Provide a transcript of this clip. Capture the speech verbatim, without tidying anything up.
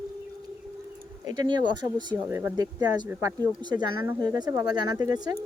এটা নিয়ে বসাবসি হবে, এবার দেখতে আসবে। পার্টি অফিসে জানানো হয়ে গেছে, বাবা জানাতে গেছে।